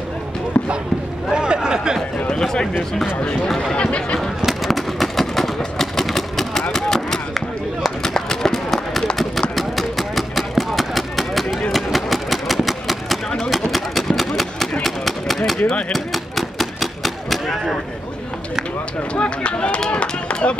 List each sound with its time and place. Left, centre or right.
0.5 s basketball bounce: left
1.3 s a sound: right
2.2 s speech: centre
3.4 s speech: centre
3.7 s speech: left
4.5 s run: centre
5.6 s vehicle: centre
6.7 s a sound: centre
8.0 s run: centre
9.6 s a sound: centre
11.7 s engine: centre
13.5 s a sound: centre
19.1 s run: left